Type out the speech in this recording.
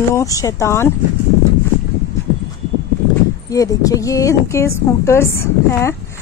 शैतान। ये देखिए, ये इनके स्कूटर्स हैं।